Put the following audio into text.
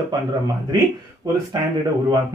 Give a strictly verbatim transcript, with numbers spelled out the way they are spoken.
பண்ற மாதிரி ஒரு ஸ்டாண்டர்டை உருவாக்கணும்.